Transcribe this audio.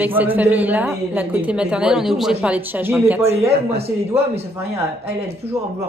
Avec cette famille-là, la côté maternelle, on est obligé de parler de chat H24. J'y mets pas les lèvres, moi c'est les doigts, mais ça fait rien. Elle est toujours à vouloir.